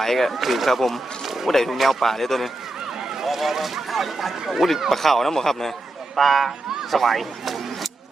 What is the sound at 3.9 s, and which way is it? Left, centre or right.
Speech, centre.